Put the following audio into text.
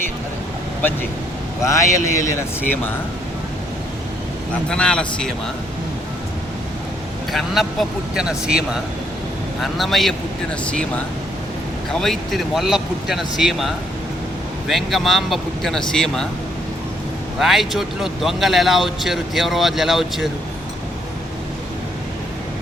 Bungee రాయలేలిన సీమ, రతనాల సీమ, కన్నప్ప పుట్టిన సీమ, అన్నమయ్య పుట్టిన సీమ, కవయిత్రి మొల్ల పుట్టిన సీమ, వెంగమాంబ పుట్టిన సీమ. రాయచోటిలో దొంగలు ఎలా వచ్చారు, తీవ్రవాదులు ఎలా వచ్చారు?